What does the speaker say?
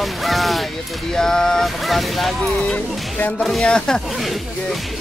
Nah, itu dia kembali lagi senternya. Oke.